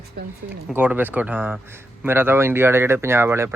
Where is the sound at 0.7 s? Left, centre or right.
Centre.